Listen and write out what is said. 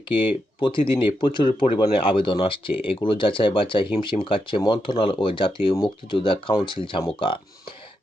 প্রতিদিনই প্রচুর পরিমাণে আবেদন আসছে। এগুলো যাচাই বাছাই হিমশিম খাচ্ছে মন্ত্রণালয় ও জাতীয় মুক্তিযোদ্ধা কাউন্সিল জামুকা।